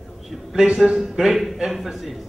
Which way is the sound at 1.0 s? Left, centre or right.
Centre.